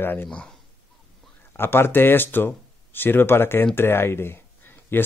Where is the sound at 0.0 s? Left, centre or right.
Left.